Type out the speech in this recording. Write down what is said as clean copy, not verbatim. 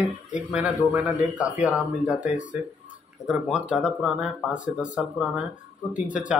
एक महीना 2 महीना ले काफ़ी आराम मिल जाता है इससे। अगर बहुत ज़्यादा पुराना है, 5 से 10 साल पुराना है, तो 3 से 4।